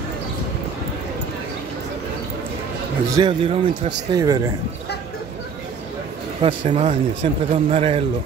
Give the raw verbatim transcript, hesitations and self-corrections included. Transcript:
Museo di Roma in Trastevere. Qua se magna, sempre Tonnarello.